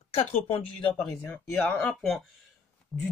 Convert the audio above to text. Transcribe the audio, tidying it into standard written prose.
4 points du leader parisien et à 1 point du